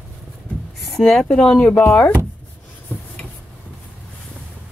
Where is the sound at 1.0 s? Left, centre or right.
Centre; by 2.0 s left.